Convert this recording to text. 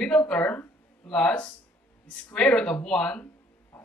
Middle term plus square root of 1.